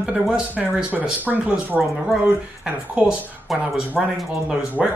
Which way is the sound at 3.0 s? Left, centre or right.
Centre.